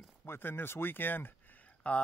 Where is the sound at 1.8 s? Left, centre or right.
Left.